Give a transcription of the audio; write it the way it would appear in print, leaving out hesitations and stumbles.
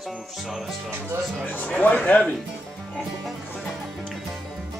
Move sawdust off to the side. Quite heavy.